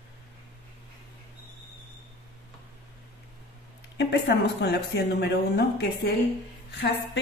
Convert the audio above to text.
Empezamos con la opción número 1, que es el jaspe.